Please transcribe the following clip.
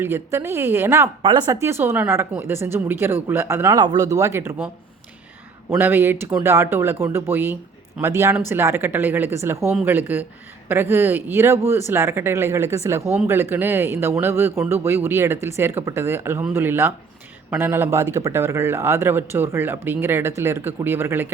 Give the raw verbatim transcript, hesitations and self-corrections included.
எத்தனை, ஏன்னா பல சத்திய சோதனை நடக்கும் இதை செஞ்சு முடிக்கிறதுக்குள்ளே. அதனால் அவ்வளோ துவா கேட்டிருப்போம். உணவை ஏற்றிக்கொண்டு ஆட்டோவில் கொண்டு போய் மதியானம் சில அறக்கட்டளைகளுக்கு, சில ஹோம்களுக்கு, பிறகு இரவு சில அறக்கட்டளைகளுக்கு, சில ஹோம்களுக்குன்னு இந்த உணவு கொண்டு போய் உரிய இடத்தில் சேர்க்கப்பட்டது. அல்ஹம்துலில்லாஹ். மனநலம் பாதிக்கப்பட்டவர்கள், ஆதரவற்றோர்கள் அப்படிங்கிற இடத்துல இருக்கக்கூடியவர்களுக்கு.